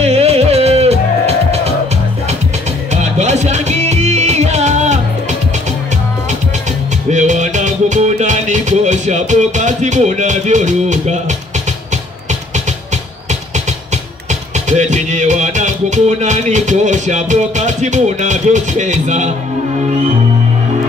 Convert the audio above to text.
Twashangilia. Wanangu munanikosha pokati munavyoruka. Eti nyi wanangu munanikosha pokati munavyocheza.